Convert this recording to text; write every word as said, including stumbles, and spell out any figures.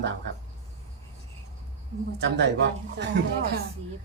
ดาวครับ จำได้บ่ จำได้ค่ะ สิบ